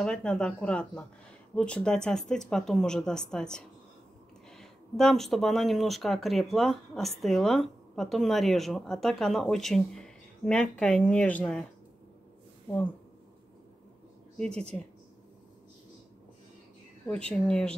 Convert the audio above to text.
Давать надо аккуратно. Лучше дать остыть, потом уже достать. Дам, чтобы она немножко окрепла, остыла, потом нарежу. А так она очень мягкая, нежная. Вон. Видите? Очень нежная.